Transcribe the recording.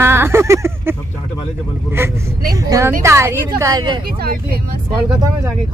हाँ। सब चाट वाले जबलपुर में रहते हैं। नहीं, हम तारीफ कर रहे हैं। कोलकाता में जाके।